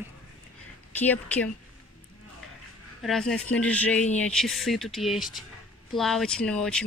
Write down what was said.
Кепки, разное снаряжение, часы тут есть. Плавательного очень.